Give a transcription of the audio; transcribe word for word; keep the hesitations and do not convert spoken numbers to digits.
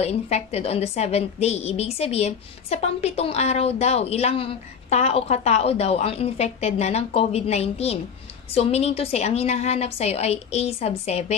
Infected on the seventh day. Ibig sabihin, sa pampitong araw daw, ilang tao katao daw ang infected na ng COVID nineteen. So, meaning to say, ang hinahanap sa'yo ay A sub seven.